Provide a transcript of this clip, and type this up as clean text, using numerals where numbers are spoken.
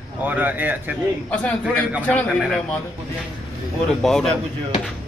اور اے اچھے اساں تھوڑی پچھے نہ۔ اور کچھ۔